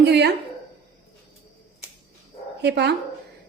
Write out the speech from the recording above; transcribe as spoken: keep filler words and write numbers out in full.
घेऊया. हे पहा.